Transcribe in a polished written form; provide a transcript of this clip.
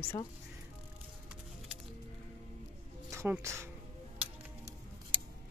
Ça 30.